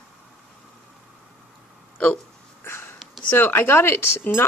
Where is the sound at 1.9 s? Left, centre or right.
Left.